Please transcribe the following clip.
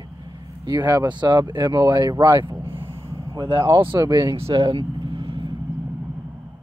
You have a sub-MOA rifle. With that also being said,